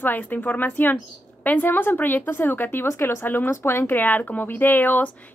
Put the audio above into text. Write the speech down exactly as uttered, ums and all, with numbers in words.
A esta información. Pensemos en proyectos educativos que los alumnos pueden crear, como videos,